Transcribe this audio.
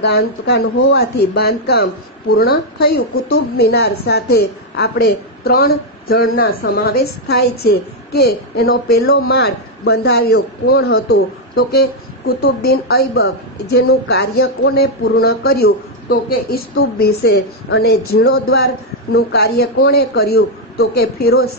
બાંધકામ હોવાથી બાંધકામ પૂર્ણ થયું. કુતુબ મિનાર સાથે આપણે ત્રણ જણના સમાવેશ થાય છે કે એનો પહેલો માળ બંધાવ્યો કોણ હતો? તો કે કુતુબુદ્દીન ઐબક. જેનું કાર્ય કોને પૂર્ણ કર્યું? તો કે ઇસ્તુબીસે. અને જીર્ણોદ્ધારનું કાર્ય કોણે કર્યું? તો કે ફિરોઝ.